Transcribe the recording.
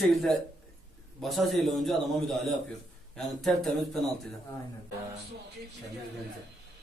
Şekilde Başakşehirli oyuncu adama müdahale yapıyor. Yani tertemiz penaltıydı. Aynen. Temiz bence.